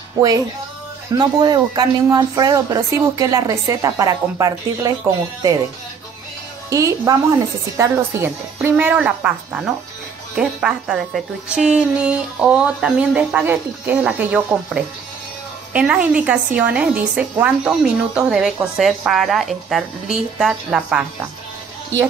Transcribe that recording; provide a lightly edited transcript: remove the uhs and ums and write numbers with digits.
Pues no pude buscar ningún Alfredo, pero sí busqué la receta para compartirles con ustedes. Y vamos a necesitar lo siguiente. Primero la pasta, ¿no? Que es pasta de fettuccini o también de espagueti, que es la que yo compré. En las indicaciones dice cuántos minutos debe cocer para estar lista la pasta. Y